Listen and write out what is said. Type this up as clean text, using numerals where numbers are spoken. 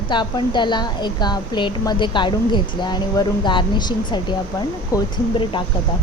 आता आपण त्याला एका प्लेटमध्ये काढून घेतलं आणि वरून गार्निशिंगसाठी आपण कोथिंबीर टाकत आहोत.